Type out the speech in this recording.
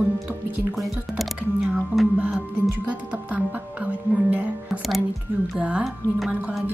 Untuk bikin kulit itu tetap kenyal, lembab, dan juga tetap tampak awet muda. Selain itu juga, minuman kolagen.